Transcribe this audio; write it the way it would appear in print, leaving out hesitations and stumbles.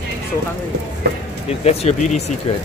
So hungry. That's your beauty secret.